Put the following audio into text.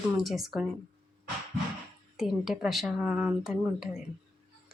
ముంచేసుకొని తింటే ప్రశాంతంగా ఉంటుంది.